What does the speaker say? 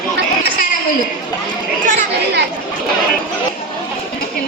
నమస్కారములు.